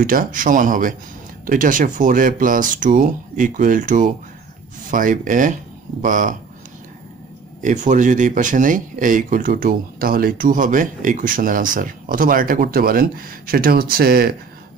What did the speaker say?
দুইটা সমান হবে। তো এটা আসে 4a plus 2 equal to 5a, বা এই ফোরে যদি এই পাশে নেই, এ ইকুয়াল টু 2, তাহলে 2 হবে এই কোশ্চেনের আনসার। অথবা আরেকটা করতে পারেন, সেটা হচ্ছে